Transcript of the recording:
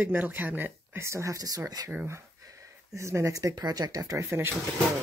Big metal cabinet I still have to sort through. This is my next big project after I finish with the clothes.